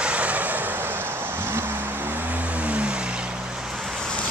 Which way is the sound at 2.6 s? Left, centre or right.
Right.